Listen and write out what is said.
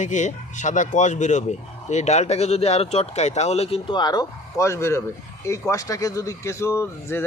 থেকে সাদা কষ বেরোবে। তো এই ডালটাকে যদি আরও চটকায় তাহলে কিন্তু আরও কষ বেরোবে। এই কষটাকে যদি কিছু যে